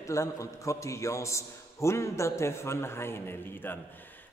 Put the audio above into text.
Und Cotillons Hunderte von Heine-Liedern.